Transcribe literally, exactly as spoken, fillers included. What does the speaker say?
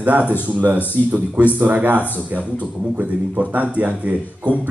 Andate sul sito di questo ragazzo che ha avuto comunque degli importanti anche complimenti.